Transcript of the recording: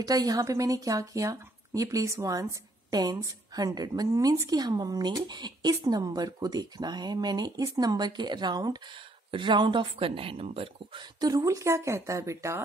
बेटा यहाँ पे मैंने क्या किया, ये place ones, tens, hundred, means कि हमने इस नंबर को देखना है, मैंने इस नंबर के राउंड ऑफ करना है नंबर को। तो रूल क्या कहता है बेटा?